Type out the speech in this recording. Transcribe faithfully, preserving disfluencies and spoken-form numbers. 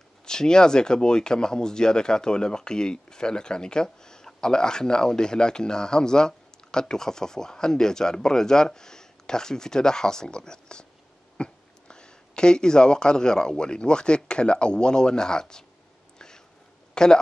چ نیازێکە بۆی کە مەهموز جیا دەکاتەوە لە بەقیەی فعلەکانی کە ئەڵێ آخرنا ئەوەندەی لكنها همزة قد تخفف، هەندێ جار بڕێ جار تەخفیفی تێدا حاصل دەبێت. كي إذا وقعت غير أول، وقتك كلا أول ونهات كلا.